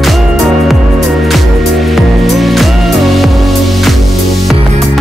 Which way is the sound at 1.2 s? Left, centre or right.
Centre.